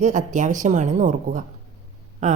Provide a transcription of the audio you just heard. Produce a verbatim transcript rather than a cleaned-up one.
അത്യാവശ്യമാണെന്ന് ഓർക്കുക.